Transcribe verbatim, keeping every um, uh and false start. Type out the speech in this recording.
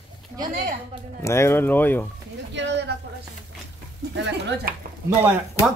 Yo negra. Negro el hoyo. Yo quiero de la colocha. De la colocha. No, vaya. ¿Cuánto?